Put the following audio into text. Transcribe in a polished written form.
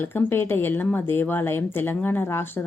మల్కంపేట ఎల్లమ్మ దేవాలయం తెలంగాణ రాష్ట్ర.